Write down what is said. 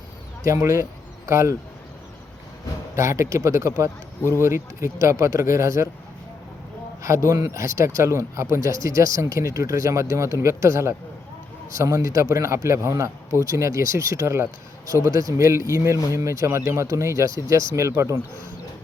त्यामुळे काल 10% पदकपात, उर्वरित रिक्त अपात्र गैरहजर हा दोन हॅशटॅग चालवून आपण जास्तीत जास्त संख्येने ट्विटरच्या माध्यमातून व्यक्त झालात, संबंधितापर्यंत आपल्या भावना पोहोचण्यात यशस्वी ठरलात. सोबतच ईमेल मोहिमेच्या माध्यमातूनही जास्तीत जास्त मेल पाठवून.